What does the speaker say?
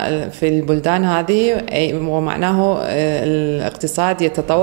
في البلدان هذه، ومعناه الاقتصاد يتطور.